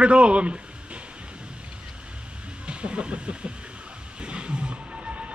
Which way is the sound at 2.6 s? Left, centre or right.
Right.